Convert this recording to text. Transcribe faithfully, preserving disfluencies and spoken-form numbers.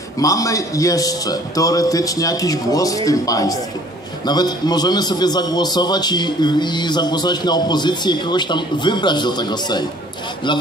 Mamy jeszcze teoretycznie jakiś głos w tym państwie. Nawet możemy sobie zagłosować i, i zagłosować na opozycję i kogoś tam wybrać do tego Sejmu.